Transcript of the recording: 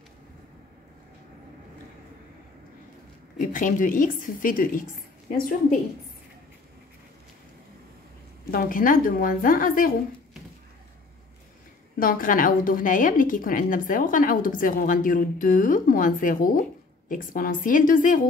U prime de x V de x, bien sûr dx. Donc هنا de moins 1 à 0. Donc غنعوضو هنايا ملي كيكون عندنا ب zéro غنعوضو ب zéro، غنديرو 2 moins 0 l'exponentielle de 0.